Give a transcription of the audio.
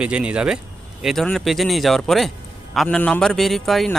পেজে নিয়ে যাবে। এই ধরনের পেজে নিয়ে যাওয়ার পরে আপনার নাম্বার ভেরিফাই না।